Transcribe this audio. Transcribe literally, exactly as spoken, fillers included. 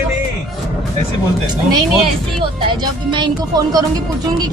नहीं, ऐसे बोलते हैं. नहीं नहीं ऐसे ही होता है. जब मैं इनको फोन करूंगी, पूछूंगी.